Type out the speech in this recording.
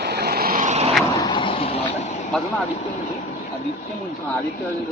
माझं नाव आदित्य मुंडे. आदित्य मुंडे. हा, आदित्य.